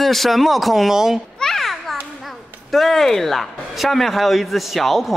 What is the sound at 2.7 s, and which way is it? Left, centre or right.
Speech, centre.